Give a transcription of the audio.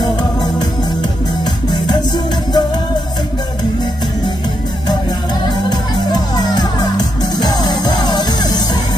단순했던 생각이 드는 거야.